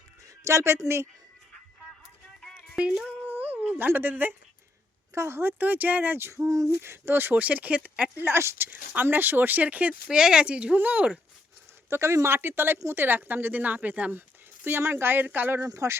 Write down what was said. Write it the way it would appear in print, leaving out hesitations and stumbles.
চল পেতনি, গানটা দে দে। কহ তো যারা ঝুম। তো সর্ষের ক্ষেত অ্যাট লাস্ট আমরা সর্ষের ক্ষেত পেয়ে গেছি। ঝুমুর, তোকে আমি মাটির তলায় পুঁতে রাখতাম যদি না পেতাম। তুই আমার গায়ের কালো ফর্সা।